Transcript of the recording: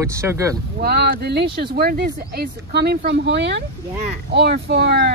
It's so good. Wow, delicious. Where this is coming from, Hoi An? Yeah. Or for?